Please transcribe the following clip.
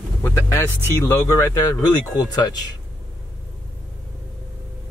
With the ST logo right there, really cool touch.